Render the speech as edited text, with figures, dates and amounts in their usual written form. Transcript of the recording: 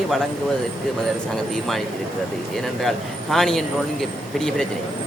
வழங்குவதற்கு எமது அரசாங்கம் தீர்மானித்திருக்கிறது. ஏனென்றால் காணி என்ற இங்கே பெரிய பிரச்சனை.